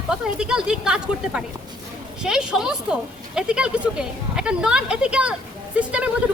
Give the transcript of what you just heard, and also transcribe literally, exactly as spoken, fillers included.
কত এথিক্যাল দিক কাজ করতে পারে, সেই সমস্ত এথিক্যাল কিছুকে একটা নন এথিক্যাল সিস্টেমের মধ্যে।